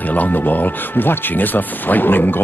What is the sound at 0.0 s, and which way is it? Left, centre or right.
Speech, left.